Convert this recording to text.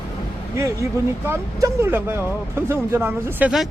예, 이분이 깜짝 놀란 거예요. 평생 운전하면서 세상에.